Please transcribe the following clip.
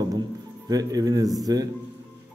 Alın ve evinizde.